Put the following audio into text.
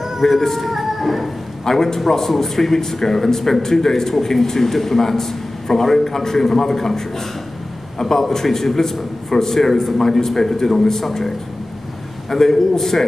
Realistic. I went to Brussels 3 weeks ago and spent 2 days talking to diplomats from our own country and from other countries about the Treaty of Lisbon for a series that my newspaper did on this subject. And they all said